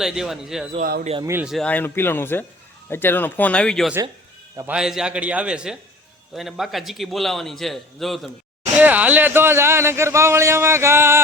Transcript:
દેવાની છે. જો આવડી આ મિલ છે, આ એનું પીલણું છે. અત્યારે એનો ફોન આવી ગયો છે, તો ભાઈ જે આગળ આવે છે તો એને બાકા જીકી બોલાવવાની છે. જો તમે એ હાલે તો જા નગર બાવળિયામાં.